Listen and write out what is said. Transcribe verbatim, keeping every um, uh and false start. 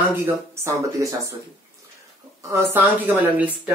സാംഖികം സാമ്പത്തിക ശാസ്ത്രത്തിൽ. സാംഖികം അല്ലെങ്കിൽ.